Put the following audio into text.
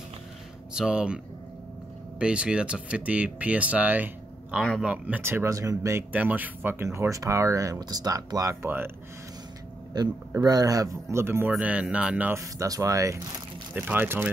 So basically that's a 50 PSI. I don't know about Tiburon's gonna make that much fucking horsepower with the stock block, but I'd rather have a little bit more than not enough. That's why they probably told me.